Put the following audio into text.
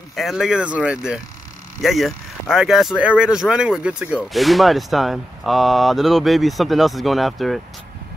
And look at this one right there. Yeah. All right, guys, so the aerator's running. We're good to go. Baby Midas time. The little baby, something else is going after it.